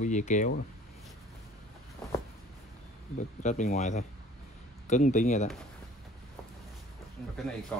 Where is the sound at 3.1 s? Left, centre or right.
Left.